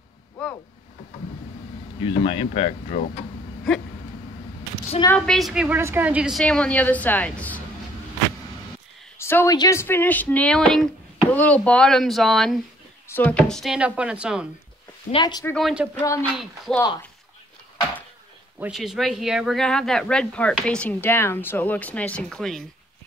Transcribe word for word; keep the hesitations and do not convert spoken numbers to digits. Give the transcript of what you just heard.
Whoa. Using my impact drill. So now basically we're just gonna do the same on the other sides. So we just finished nailing the little bottoms on so it can stand up on its own. Next, we're going to put on the cloth, which is right here. We're gonna have that red part facing down so it looks nice and clean.